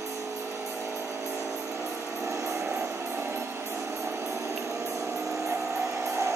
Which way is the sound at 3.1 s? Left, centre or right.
Right.